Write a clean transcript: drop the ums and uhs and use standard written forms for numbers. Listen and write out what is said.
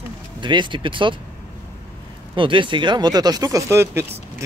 200-500? Ну, 200 грамм. Вот эта штука стоит